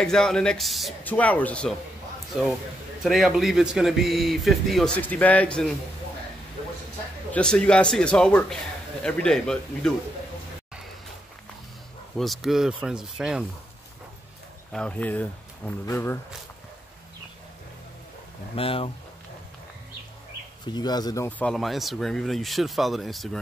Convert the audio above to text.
Out in the next 2 hours or so. So today I believe it's going to be 50 or 60 bags, and just so you guys see, it's hard work every day, but we do it. What's good, friends and family? Out here on the river. And now, for you guys that don't follow my Instagram, even though you should follow the Instagram.